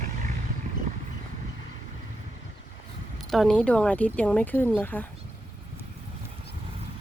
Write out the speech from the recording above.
ตอนนี้ดวงอาทิตย์ยังไม่ขึ้นนะคะ